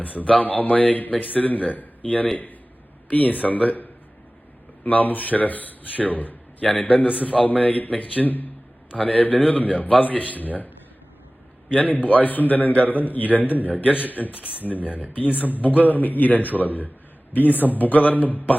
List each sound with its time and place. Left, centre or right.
0.0 s a man's voice: left
4.9 s a man's voice: left
9.0 s a man's voice: left
11.7 s a man's voice: left